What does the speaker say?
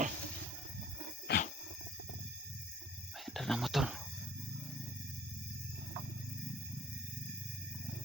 Ay, andar na motor.